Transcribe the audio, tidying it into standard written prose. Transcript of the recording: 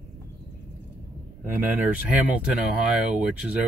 And then there's Hamilton, Ohio, which is